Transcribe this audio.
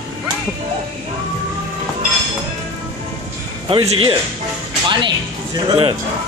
How many did you get? 20. Zero. Good.